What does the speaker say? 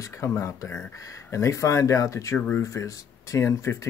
Come out there and they find out that your roof is 10, 15